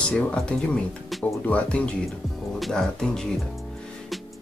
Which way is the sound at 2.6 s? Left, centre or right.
Centre.